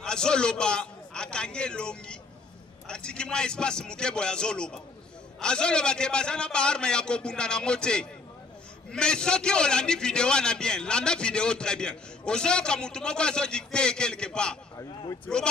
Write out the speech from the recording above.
Azoloba, akangi elongi, atiki mwa espace moke boye, azoloba ke baza na baarmes ya kobunda nango te. Mais soki olandi video wana bien, landa video très bien, ozoyoka motu moko azodicter quelque part. Loba.